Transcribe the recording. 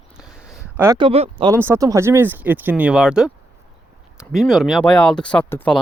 Ayakkabı alım satım hacim etkinliği vardı. Bilmiyorum ya, bayağı aldık sattık falan.